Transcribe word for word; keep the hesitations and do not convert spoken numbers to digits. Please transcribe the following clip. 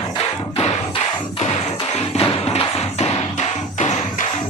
(no speech)